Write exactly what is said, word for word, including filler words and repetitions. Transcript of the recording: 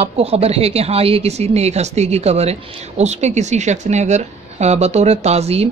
आपको ख़बर है कि हाँ ये किसी नेक हस्ती की कब्र है, उस पर किसी शख्स ने अगर बतौर ताज़ीम।